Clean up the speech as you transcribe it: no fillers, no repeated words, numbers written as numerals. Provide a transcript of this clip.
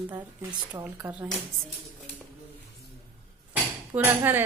अंदर इंस्टॉल कर रहे हैं इसे। पूरा घर।